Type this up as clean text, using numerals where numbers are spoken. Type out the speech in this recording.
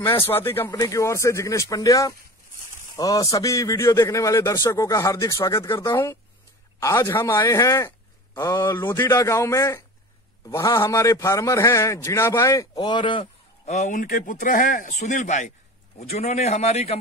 मैं स्वाति कंपनी की ओर से जिग्नेश पंड्या और सभी वीडियो देखने वाले दर्शकों का हार्दिक स्वागत करता हूं। आज हम आए हैं लोधीडा गांव में। वहां हमारे फार्मर हैं जीना भाई और उनके पुत्र हैं सुनील भाई, जिन्होंने हमारी।